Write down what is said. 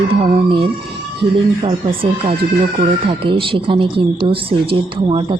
ধরনের হিলিং পারপাসের কাজগুলো করে থাকে, সেখানে কিন্তু সেজের ধোঁয়াটা।